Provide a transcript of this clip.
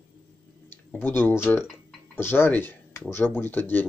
Буду уже жарить, уже будет отдельно.